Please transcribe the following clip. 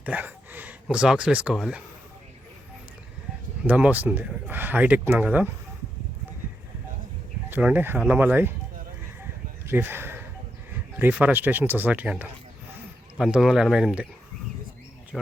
ఇంకా సాక్స్లు వేసుకోవాలి, దమ్ము వస్తుంది. హైట్ ఎక్కుతున్నాం కదా. చూడండి, అన్నమలై రీఫారెస్టేషన్ సొసైటీ అంట, 1988.